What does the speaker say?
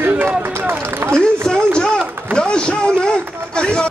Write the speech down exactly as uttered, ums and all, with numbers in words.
İnsanca yaşamak.